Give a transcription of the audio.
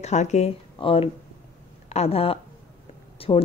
खा के और आधा छोड़।